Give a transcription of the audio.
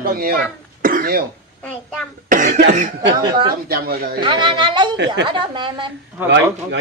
Có nhiêu? Nhiêu? 200. 200. 800 rồi. Anh lấy cái giỏ đó mẹ anh. Rồi.